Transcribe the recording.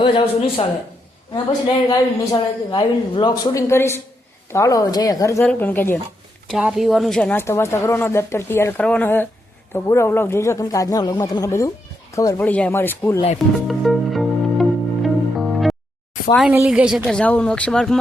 હવે જાઉં છું નિશાળે અને પછી ડાયરેક્ટ આવીને નિશાળે આવીને વ્લોગ શૂટિંગ કરીશ. તો હાલો હવે જઈએ ઘર ઘર, કેમ કે જે ચા પીવાનું છે, નાસ્તો વાસ્તો કરવાનો, દફતર તૈયાર કરવાનો છે. તો પૂરો વ્લોગ જોજો, કેમ કે આજના વ્લોગમાં તમને બધું ખબર પડી જાય મારી school life. Finally ગઈ છે, અત્યારે જવાનું અક્ષર પાર્કમાં.